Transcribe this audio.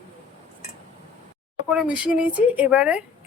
করে মিশিয়ে নিয়েছি। এবারে